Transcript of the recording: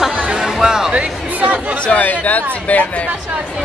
Doing well. Thank you so much. Sorry, that's a band name.